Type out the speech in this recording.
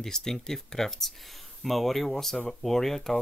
Distinctive crafts. Maori was a warrior.